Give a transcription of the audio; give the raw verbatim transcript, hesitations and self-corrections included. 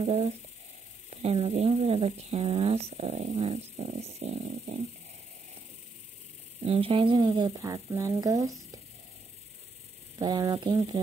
Ghost, but I'm looking for the camera so I can't really see anything. I'm trying to make a Pac-Man ghost, but I'm looking through.